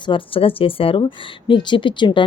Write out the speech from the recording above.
వరుసగా చేశారు. మీకు చూపించుంటాను.